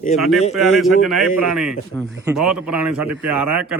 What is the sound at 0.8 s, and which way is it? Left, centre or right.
A man's voice, centre.